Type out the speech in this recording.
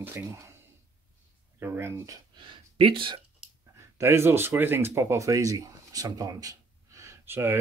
Thing, like a round bit. Those little square things pop off easy sometimes. So.